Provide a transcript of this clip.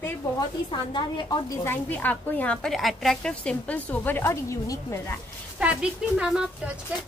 बहुत ही शानदार है और डिजाइन भी आपको यहाँ पर attractive, simple, sober और यूनिक मिल रहा है। फैब्रिक भी मैम आप टच कर।